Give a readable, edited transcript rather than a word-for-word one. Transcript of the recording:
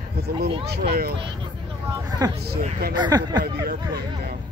With a little trail. It's done over by the airplane now.